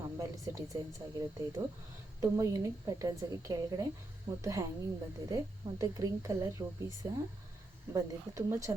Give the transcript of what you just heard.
ಅಂಬಾಲಿಸ್ designs ಆಗಿರುತ್ತೆ ಇದು. ತುಂಬ ಯುನಿಕ್ ಪ್ಯಾಟರ್ನ್ಸ್ ಆಗಿ ಕೆಳಗಡೆ ಮತ್ತು ಹ್ಯಾಂಗಿಂಗ್ ಬಂದಿದೆ ಮತ್ತು green colour rubies ಬಂದಿದೆ. ತುಂಬ ಚೆನ್ನಾಗಿ.